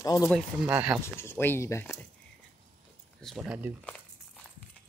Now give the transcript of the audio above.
All the way from my house, which is way back there. This is what I do.